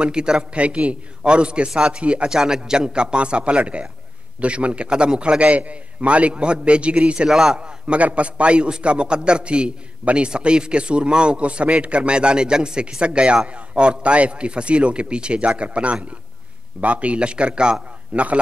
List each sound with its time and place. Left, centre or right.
0.0 s a man's voice: centre
7.2 s a man's voice: centre; by 18.4 s right